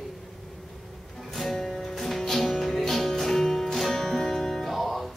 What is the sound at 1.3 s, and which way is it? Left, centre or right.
Music, centre.